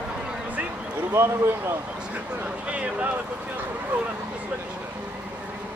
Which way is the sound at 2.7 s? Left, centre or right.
Right.